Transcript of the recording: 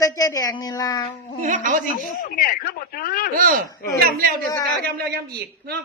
แต่เจ๊แดงนี่ล่ะ เอาสิ แม่คือบ่ซื้อ เออ ย้ำแล้วเดือนสกาว ย้ำแล้วย้ำอีกเนาะ